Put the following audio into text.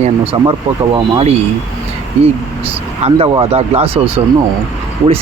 ಸಮರ್ಪಕವಾಗಿ ಮಾಡಿ ಈ ಅಂದವಾದ ಗ್ಲಾಸ್ ಹೌಸನ್ನು ಉಳಿಸಿ.